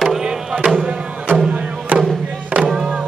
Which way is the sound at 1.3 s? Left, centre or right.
Right.